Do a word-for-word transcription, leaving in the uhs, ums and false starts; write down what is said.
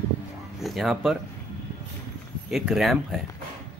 यहाँ पर एक रैंप है।